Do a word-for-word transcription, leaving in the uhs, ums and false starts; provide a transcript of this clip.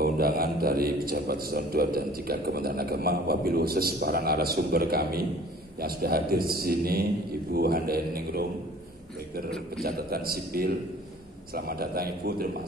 Undangan dari pejabat Eselon dua dan tiga Kementerian Agama, wabil khusus para narasumber kami yang sudah hadir di sini, Ibu Handayani Ningrum, Direktur Pencatatan Sipil. Selamat datang, Ibu, terima.